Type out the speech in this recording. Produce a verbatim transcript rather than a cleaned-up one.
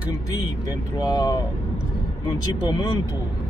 Câmpii, pentru a munci pământul.